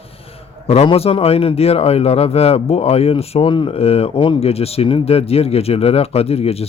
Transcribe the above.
Ramazan ayının diğer aylara ve bu ayın son 10 gecesinin de diğer gecelere Kadir Gecesi.